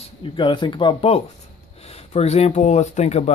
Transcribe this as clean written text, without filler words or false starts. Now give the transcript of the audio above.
You've got to think about both. For example, let's think about